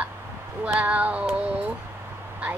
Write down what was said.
Well, I